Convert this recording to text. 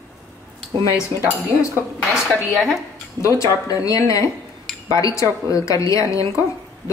वो मैं इसमें डाल दी हूँ। इसको मैश कर लिया है। 2 चॉप्ड अनियन है, बारीक चॉप कर लिया अनियन को।